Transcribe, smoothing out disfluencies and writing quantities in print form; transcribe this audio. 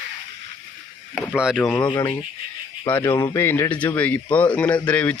Platform നോക്കുകയാണെങ്കിൽ platform paint അടിച്ച് ഉപയോഗിക്കും. ഇപ്പോൾ ഇങ്ങനെ ദ്രവിച്ച്.